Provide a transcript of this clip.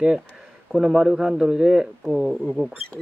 て、この丸ハンドルでこう動く。